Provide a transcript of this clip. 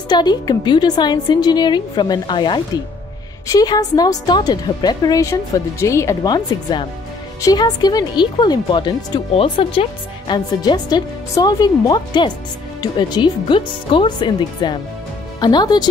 Study computer science engineering from an IIT. She has now started her preparation for the JEE Advanced exam. She has given equal importance to all subjects and suggested solving mock tests to achieve good scores in the exam. Another